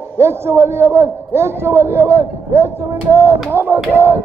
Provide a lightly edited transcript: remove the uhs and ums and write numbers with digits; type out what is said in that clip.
യേശു വലിയവൻ, യേശു വലിയവൻ, യേശുവിന്റെ നാമത്തിൽ.